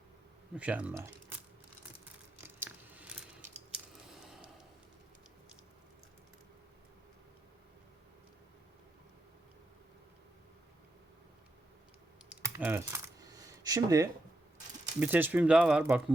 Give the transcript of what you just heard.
Mükemmel. Evet. Şimdi bir tespihim daha var. Bakın.